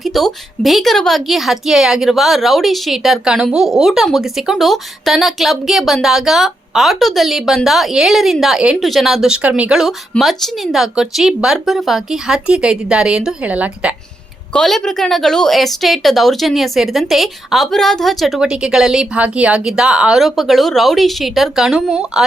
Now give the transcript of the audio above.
ಭೀಕರವಾಗಿ ಹತ್ಯೆಯಾಗಿರುವ rowdy sheeter ಕಣುಮು ಊಟ ಮುಗಿಸಿಕೊಂಡು ತನ್ನ ಕ್ಲಬ್ಗೆ ಬಂದಾಗ ಆಟೋದಲ್ಲಿ ಬಂದ 7ರಿಂದ 8 ಜನ ದುಷ್ಕರ್ಮಿಗಳು ಮಚ್ಚಿನಿಂದ ಕೊಚ್ಚಿ ಬರ್ಬರವಾಗಿ ಹತ್ಯೆಗೈದಿದ್ದಾರೆ ಎಂದು ಹೇಳಲಾಗಿದೆ. ಕೊಲೆ ಪ್ರಕರಣಗಳು, ಎಸ್ಟೇಟ್ ದೌರ್ಜನ್ಯ ಸೇರಿದಂತೆ ಅಪರಾಧ ಚಟುವಟಿಕೆಗಳಲ್ಲಿ ಭಾಗಿಯಾಗಿದ್ದ ಆರೋಪಗಳು ರೌಡಿ ಶೀಟರ್ ಕಣುಮು.